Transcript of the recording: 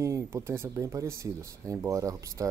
Potência bem parecidas, embora a Rupstar